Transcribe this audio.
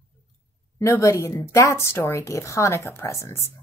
Nobody in that story gave Hanukkah presents.